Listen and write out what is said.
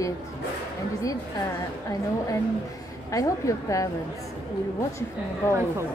And you did, I know, and I hope your parents will watch it from above.